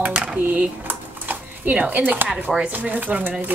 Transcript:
The, you know, in the categories. I think that's what I'm going to do.